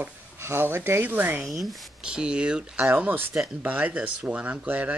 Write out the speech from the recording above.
Holiday Lane. Cute. I almost didn't buy this one. I'm glad I